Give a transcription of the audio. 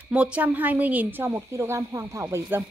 120.000 cho 1 kg hoàng thảo vảy rồng.